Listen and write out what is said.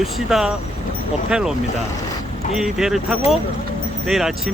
요시다 오펠로입니다. 이 배를 타고 내일 아침.